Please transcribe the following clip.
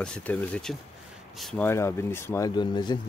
Sitemiz için İsmail abinin, İsmail Dönmez'in.